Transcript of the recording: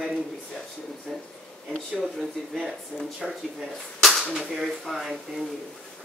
Wedding receptions and children's events and church events in a very fine venue.